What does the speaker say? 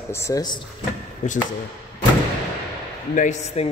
Assist, which is a nice thing.